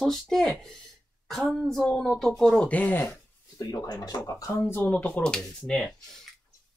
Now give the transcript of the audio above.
そして、肝臓のところで、ちょっと色変えましょうか。肝臓のところでですね、